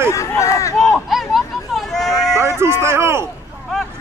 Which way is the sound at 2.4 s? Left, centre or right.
Right.